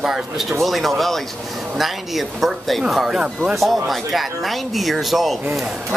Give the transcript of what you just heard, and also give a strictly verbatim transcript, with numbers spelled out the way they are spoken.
Ours, Mister Willie Novelli's ninetieth birthday party. Oh, God bless Oh my God, ninety years old. Yeah.